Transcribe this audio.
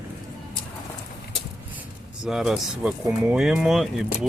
Зараз вакуумуємо і